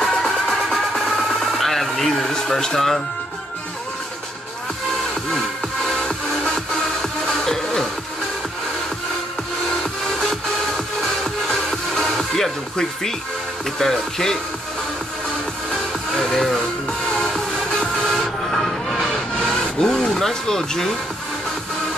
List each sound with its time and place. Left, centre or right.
0.1 s music: centre
2.3 s speech: centre
5.9 s music: centre
11.4 s music: centre
13.7 s speech: centre
16.1 s music: centre
17.6 s music: left
18.1 s music: centre
19.4 s vehicle: centre